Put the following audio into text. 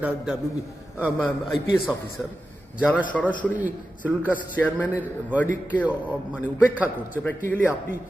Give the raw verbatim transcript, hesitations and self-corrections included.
W IPS officer, যারা সরাসরি schedule caste চেয়ারম্যানের ভার্ডিক্টকে মানে উপেক্ষা করছে। প্র্যাকটিক্যালি আপনি।